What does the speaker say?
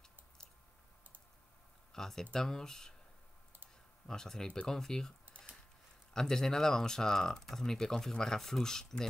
Aceptamos. Vamos a hacer ipconfig. Antes de nada vamos a hacer un ipconfig barra flush de